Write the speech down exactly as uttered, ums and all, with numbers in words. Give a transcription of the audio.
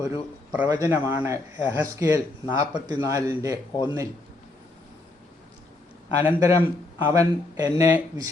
ഒരു പ്രവചനമാണ് യെഹെസ്കേൽ നാൽപ്പത്തിനാലിന്റെ ഒന്നിൽ. അനന്തരം അവൻ എന്നെ.